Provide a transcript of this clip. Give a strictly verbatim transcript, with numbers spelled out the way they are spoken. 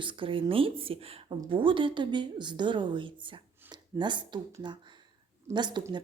З криниці, буде тобі здоровиця. Наступна, наступне.